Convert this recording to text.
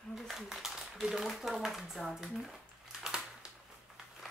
Li vedo molto aromatizzati.